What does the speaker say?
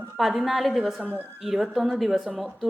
14 ദിവസമോ 21 ദിവസമോ.